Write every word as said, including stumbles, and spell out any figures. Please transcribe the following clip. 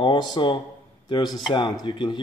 Also, there's a sound you can hear.